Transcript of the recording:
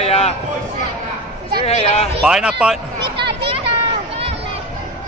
Jää. Siihen jää. Paina, paina. Mitä?